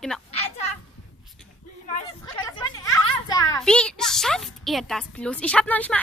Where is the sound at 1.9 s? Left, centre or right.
Centre.